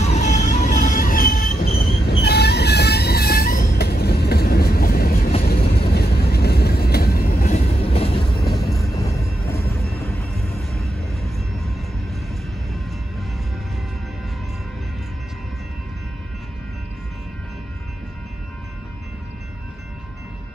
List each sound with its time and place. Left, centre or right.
0.0 s music: left
2.2 s train: left; by 8.4 s centre
8.9 s music: centre
11.2 s train: centre